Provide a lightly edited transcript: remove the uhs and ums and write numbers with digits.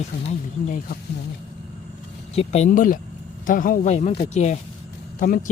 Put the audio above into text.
ข้างในนี่ใหญ่ครับพี่น้องเอ้ย เก็บไปมันเบิดแหละ ถ้าเฮาไว้มันก็แก่ ถ้ามัน